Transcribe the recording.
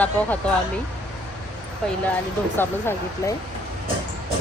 वडापाव खातो आम्ही पहिलं आणि डोसा पण सांगितलंय.